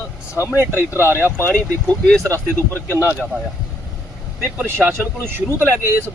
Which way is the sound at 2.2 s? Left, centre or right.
Right.